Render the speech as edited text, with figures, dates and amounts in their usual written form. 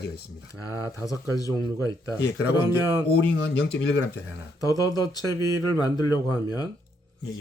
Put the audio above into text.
있습니다. 아, 다섯 가지 종류가 있다. 예, 그리고 이제 그러면 오링은 0.1g짜리 하나. 더더더 채비를 만들려고 하면 예,